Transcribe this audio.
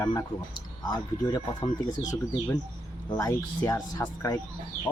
রান্না করব। আর ভিডিওটা প্রথম থেকে শেষ অবধি দেখবেন, like, share, subscribe.